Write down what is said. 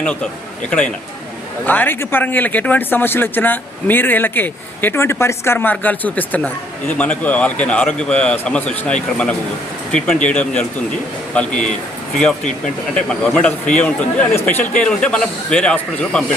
అవుతారు ఎక్కడైనా. ఆరోగ్యపరంగా వీళ్ళకి ఎటువంటి సమస్యలు వచ్చినా మీరు వీళ్ళకి ఎటువంటి పరిష్కార మార్గాలు చూపిస్తున్నారు? ఇది మనకు వాళ్ళకైనా ఆరోగ్య సమస్య వచ్చినా ఇక్కడ మనకు ట్రీట్మెంట్ చేయడం జరుగుతుంది. వాళ్ళకి free of treatment, అంటే మన గవర్నమెంట్ అది ఫ్రీ ఉంటుంది. అండ్ స్పెషల్ care ఉంటే మనం వేరే హాస్పిటల్స్ కూడా పంపించడం.